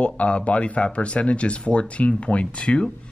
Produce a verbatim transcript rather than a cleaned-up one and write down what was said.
Uh, body fat percentage is fourteen point two.